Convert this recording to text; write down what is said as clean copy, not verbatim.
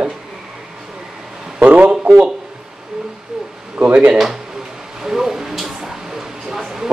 រួមគួបគួបអីគេនេះ?